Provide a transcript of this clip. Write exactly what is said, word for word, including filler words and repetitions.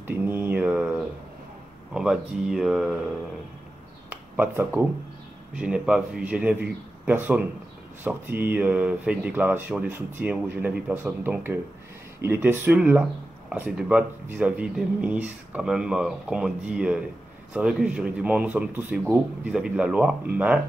Soutenir, euh, on va dire, euh, Pat Sako. Je n'ai pas vu, je n'ai vu personne sortir, euh, faire une déclaration de soutien ou je n'ai vu personne. Donc, euh, il était seul là à se débattre vis-à-vis des ministres, quand même, euh, comme on dit, euh, c'est vrai que juridiquement, nous sommes tous égaux vis-à-vis de la loi, mais